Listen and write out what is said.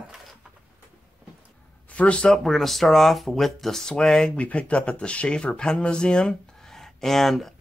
First up, we're going to start off with the swag we picked up at the Sheaffer Pen Museum. And